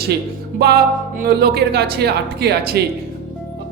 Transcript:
বা লোকের কাছে আটকে আছে।